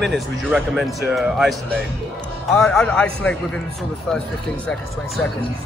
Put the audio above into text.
Minutes would you recommend to isolate? I'd isolate within sort of the first 15 seconds, 20 seconds.